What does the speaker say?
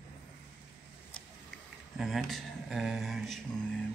Evet, şimdi.